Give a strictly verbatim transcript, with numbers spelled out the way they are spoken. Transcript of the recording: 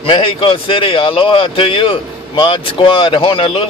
Mexico City, aloha to you. Mod Squad, Honolulu.